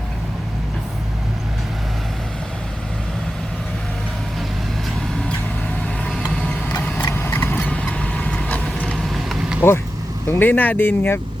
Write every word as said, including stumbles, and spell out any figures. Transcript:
โอ้ย ตรงนี้หน้าดินครับ